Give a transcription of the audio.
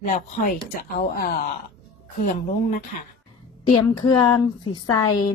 แล้วค่อยจะเอา เครื่องลงนะคะ เตรียมเครื่องสิใส่